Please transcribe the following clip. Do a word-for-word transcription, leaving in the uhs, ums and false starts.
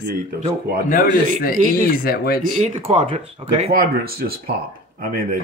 You eat those So quadrants. Notice the eat ease at which You eat the quadrants, okay? The quadrants just pop. I mean, they.